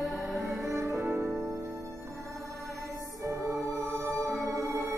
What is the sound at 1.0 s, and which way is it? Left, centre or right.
Music, right.